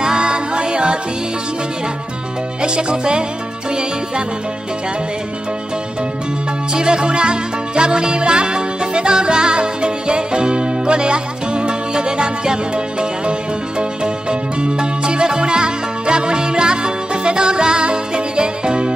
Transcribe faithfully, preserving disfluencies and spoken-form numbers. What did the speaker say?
تنهایی آتیش می‌گیرم، عشق کوفه توی این زمونه کرده. چی بخونم جوونیم رفته، صدام رفته دیگه، گل یخ توی دلم جوونه کرده. چی بخونم جوونیم رفته، صدام رفته دیگه.